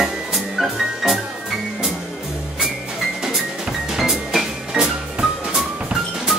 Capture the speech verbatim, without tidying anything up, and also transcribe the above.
(no speech)